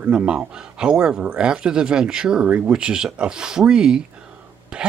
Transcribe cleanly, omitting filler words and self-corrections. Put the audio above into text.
Amount. However, after the Venturi, which is a free